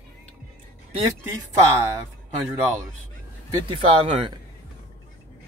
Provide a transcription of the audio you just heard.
$5,500. $5,500.